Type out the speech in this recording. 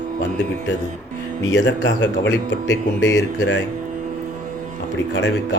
வந்துவிட்டது. நீ எதற்காக கவலைப்பட்டே கொண்டே இருக்கிறாய்? அப்படி.